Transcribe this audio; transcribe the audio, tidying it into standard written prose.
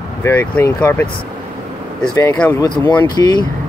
Very clean carpets. This van comes with one key.